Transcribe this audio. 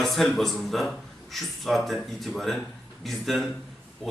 Parsel bazında şu saatten itibaren bizden.